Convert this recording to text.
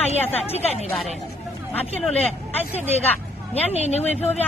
ရေးအစထိခိုက်နေပါတယ်။ဘာဖြစ်လို့လဲအဲ့စစ်တွေကညနေနေဝင်ဖြိုးပြ။